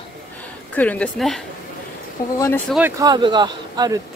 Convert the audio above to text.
来るんですね。ここがね、すごいカーブがあるって。